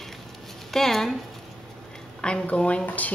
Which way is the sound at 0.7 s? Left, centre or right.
Centre.